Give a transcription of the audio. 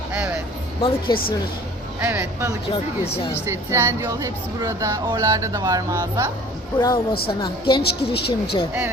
Evet. Balıkesir. Evet, Balıkesir Çok güzel. Gülçin işte. Trendyol hepsi burada. Oralarda da var mağaza. Bravo sana. Genç girişimci. Evet.